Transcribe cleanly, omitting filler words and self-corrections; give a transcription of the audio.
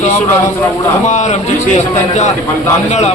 కుమారం శక్తి మంగళ.